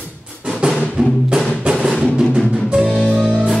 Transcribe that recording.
(no speech)